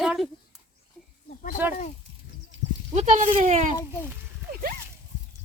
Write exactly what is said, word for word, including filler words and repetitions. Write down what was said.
सोड. उचल ना तिथे हे.